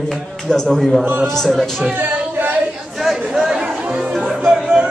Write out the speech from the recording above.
You guys know who you are. I don't have to say that shit.